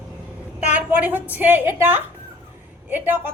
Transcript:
তারপরে হচ্ছে এটা। এটা।